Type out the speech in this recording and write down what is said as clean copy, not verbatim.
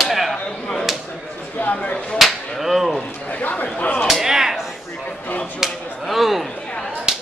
Boom. Yes! Boom.